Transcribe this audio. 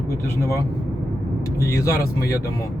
Робити жнива. І зараз ми їдемо.